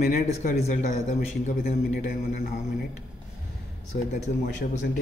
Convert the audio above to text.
Minute इसका result आ जाता है मशीन का, within minute and 1.5 minute. So that's the moisture percentage.